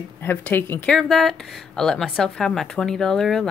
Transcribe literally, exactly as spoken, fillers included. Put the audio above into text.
Have taken care of that. I'll let myself have my twenty dollar allowance.